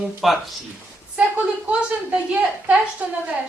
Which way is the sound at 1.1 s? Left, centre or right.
Centre.